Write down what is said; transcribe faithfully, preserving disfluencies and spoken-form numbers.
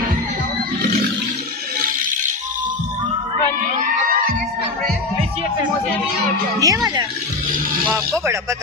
ये वाला आपको बड़ा पता।